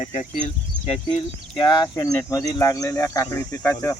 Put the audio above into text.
त्या शेडनेटमध्ये लागलेल्या काकडी पिकाचं.